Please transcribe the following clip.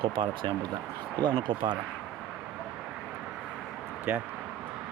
Koparıb sən burada. Qulağını koparım. Gəl.